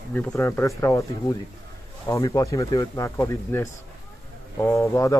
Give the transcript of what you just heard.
My potrebujeme prestravovať tých ľudí. Ale my platíme tie náklady dnes. Vláda